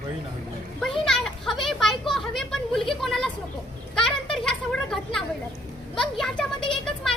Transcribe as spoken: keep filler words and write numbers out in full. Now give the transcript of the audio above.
बहीण आहे- हवे, बायको हवे, पण मुलगी कोणालाच नको. कारण तर ह्या सगळ्या घटना होईल. मग याच्यामध्ये एकच.